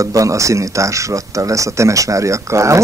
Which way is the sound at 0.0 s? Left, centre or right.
Right.